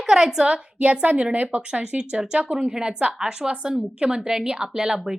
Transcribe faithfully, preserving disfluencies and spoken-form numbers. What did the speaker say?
करायचं याचा निर्णय पक्षांशी चर्चा करून घेण्याचं आश्वासन मुख्यमंत्र्यांनी आपल्याला.